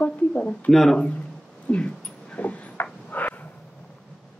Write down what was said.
ኣይኮነን። ኖ፣ ኖ።